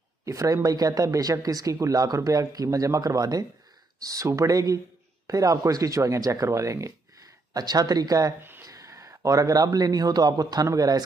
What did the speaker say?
इब्राहिम भाई कहता है बेशक इसकी कोई लाख रुपया कीमत जमा करवा दें, सू पड़ेगी, फिर आपको इसकी चुवाइयाँ चेक करवा देंगे। अच्छा तरीका है। और अगर अब लेनी हो तो आपको थन वगैरह।